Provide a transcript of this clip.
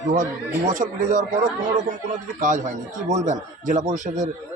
2 বছর কেটে যাওয়ার পরও কোনো রকম কোনো কিছু কাজ হয়নি। কি বলবেন জেলা পরিষদের?